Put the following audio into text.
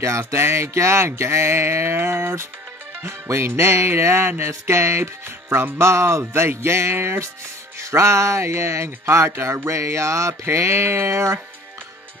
Just taking years. We need an escape from all the years, trying hard to reappear.